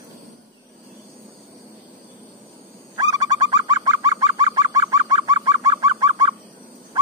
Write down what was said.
(no speech)